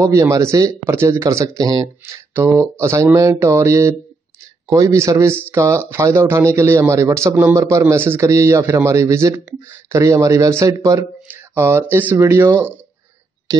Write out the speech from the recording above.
वो भी हमारे से परचेज कर सकते हैं। तो असाइनमेंट और ये कोई भी सर्विस का फ़ायदा उठाने के लिए हमारे व्हाट्सएप नंबर पर मैसेज करिए या फिर हमारी विज़िट करिए हमारी वेबसाइट पर। और इस वीडियो के।